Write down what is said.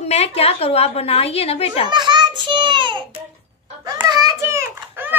मैं क्या करूँ, आप बनाइए ना बेटा।